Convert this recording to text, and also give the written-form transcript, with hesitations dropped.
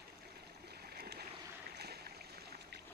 (no speech)